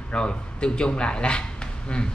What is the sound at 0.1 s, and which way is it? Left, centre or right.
Speech, left.